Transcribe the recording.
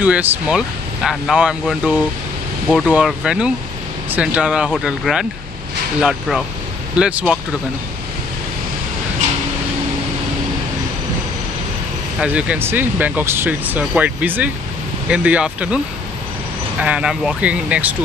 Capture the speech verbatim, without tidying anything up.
U S Mall, and now I'm going to go to our venue, Centara Hotel Grand, Ladprao. Let's walk to the venue. As you can see, Bangkok streets are quite busy in the afternoon, and I'm walking next to